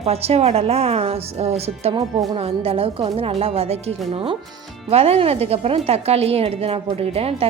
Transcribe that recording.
பச்சை வாடெல்லாம் சுத்தமாக போகணும். அந்த அளவுக்கு வந்து நல்லா வதக்கிக்கணும். வதங்கினதுக்கப்புறம் தக்காளியும் எடுத்து நான் போட்டுக்கிட்டேன்.